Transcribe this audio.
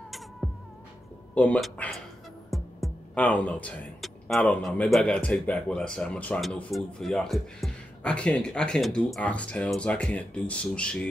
Well, I don't know, Tang. I don't know. Maybe I gotta take back what I said. I'm gonna try new food for y'all. I can't do oxtails. I can't do sushi.